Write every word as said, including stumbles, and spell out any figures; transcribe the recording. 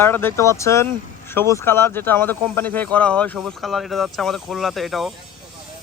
এটা দেখতে পাচ্ছেন সবুজ কালার, যেটা আমাদের কোম্পানি থেকে করা হয় সবুজ কালার, এটা যাচ্ছে আমাদের খুলনাতে এটাও।